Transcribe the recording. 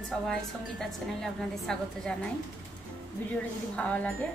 সবাই সঙ্গীতা চ্যানেলে আপনাদের স্বাগত জানাই। ভিডিওটা যদি ভালো লাগে।